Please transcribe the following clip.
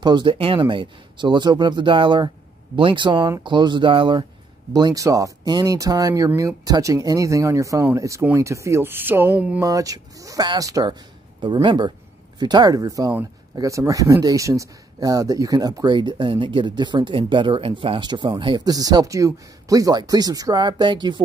Opposed to animate. So let's open up the dialer, blinks on, close the dialer, blinks off. Anytime you're touching anything on your phone, it's going to feel so much faster. But remember, if you're tired of your phone, I got some recommendations that you can upgrade and get a different and better and faster phone. Hey, if this has helped you, please like, please subscribe. Thank you for